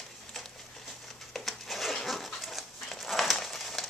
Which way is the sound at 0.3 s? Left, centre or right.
Centre.